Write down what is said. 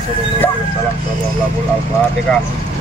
Sallallahu alaihi wasallam. Sallallahu Al-Fatihah.